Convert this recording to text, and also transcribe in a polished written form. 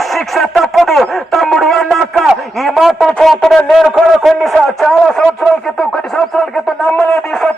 శిక్ష తప్పదు. తమ్ముడు అన్నాక ఈ మాటలు చదువుతున్నా నేను కూడా చాలా సంవత్సరాల క్రితం, కొన్ని సంవత్సరాల క్రితం నమ్మలేదు ఈ.